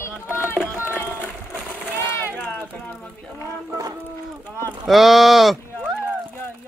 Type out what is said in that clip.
Oh.